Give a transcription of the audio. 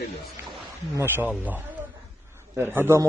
ما شاء الله. هذا.